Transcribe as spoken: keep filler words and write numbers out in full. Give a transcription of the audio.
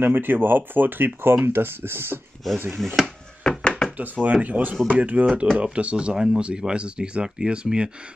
Damit hier überhaupt Vortrieb kommt, das ist, weiß ich nicht, ob das vorher nicht ausprobiert wird oder ob das so sein muss, ich weiß es nicht, sagt ihr es mir.